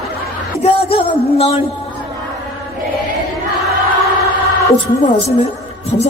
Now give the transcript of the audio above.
가던 널. 정말 아시네? 감사.